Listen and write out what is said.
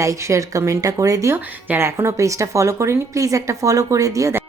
Like, share, কমেন্টটা করে দিও। যারা এখনও পেজটা ফলো করেনি, প্লিজ একটা ফলো করে দিও।